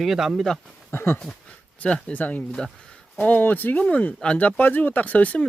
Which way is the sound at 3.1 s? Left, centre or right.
Left.